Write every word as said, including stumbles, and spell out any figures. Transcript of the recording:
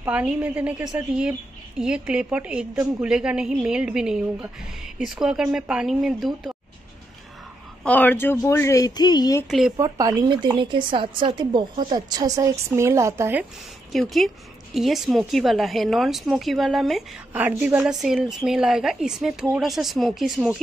पानी में देने के साथ ये ये क्ले पॉट एकदम घुलेगा नहीं, मेल्ट भी नहीं होगा। इसको अगर मैं पानी में दूँ तो। और जो बोल रही थी, ये क्ले पॉट पानी में देने के साथ साथ ही बहुत अच्छा सा एक स्मेल आता है, क्योंकि ये स्मोकी वाला है। नॉन स्मोकी वाला में आरदी वाला सेल स्मेल आएगा, इसमें थोड़ा सा स्मोकी स्मोकी।